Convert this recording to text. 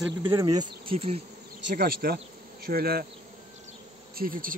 Bilir miyiz? Tifil çiçek açtı. Şöyle tifil çiçek.